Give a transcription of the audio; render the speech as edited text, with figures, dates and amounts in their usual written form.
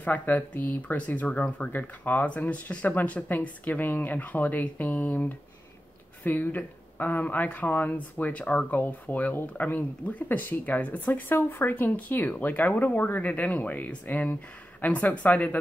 Fact that the proceeds were going for a good cause, and it's just a bunch of Thanksgiving and holiday themed food icons, which are gold foiled. I mean, look at the sheet, guys. It's like so freaking cute. Like, I would have ordered it anyways, and I'm so excited that